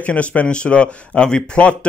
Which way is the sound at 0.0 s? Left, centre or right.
Left.